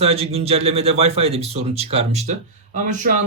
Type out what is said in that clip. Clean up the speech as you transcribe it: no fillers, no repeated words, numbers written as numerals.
Sadece güncellemede Wi-Fi'de bir sorun çıkarmıştı. Ama şu an